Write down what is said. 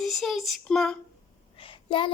Dışarı çıkma. La.